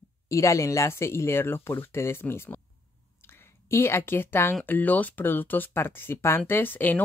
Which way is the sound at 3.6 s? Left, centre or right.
Left.